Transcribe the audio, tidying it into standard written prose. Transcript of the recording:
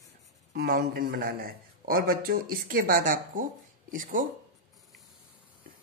Mountain बनाना है। और बच्चों इसके बाद आपको इसको।